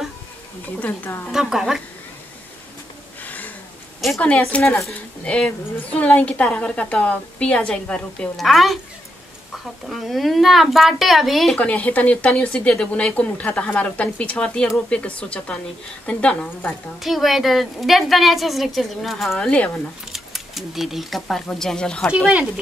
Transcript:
ये दादा। तब का बा? ए कन्या सुन न, ए सुन लही कि तारा घर का त पियाज आइल बा रोपे वाला। आय खत्म ना बाटे अभी। ए कन्या हे तनी तनी उसी दे देबू ना एको मुठा त हमार तनी पिछवतिया रोपे के सोचतनी, तनी द न बात। ठीक बा, त दे तनी, अच्छा से लेके चल ना। हाँ ले अब न। दीदी कपार पर जंजल हटे। ठीक बा ना दीदी।